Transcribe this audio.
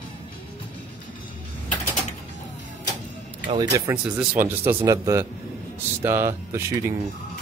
Only difference is this one just doesn't have the star, the shooting